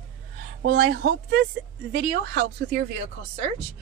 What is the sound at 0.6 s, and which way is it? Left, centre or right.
Speech, right.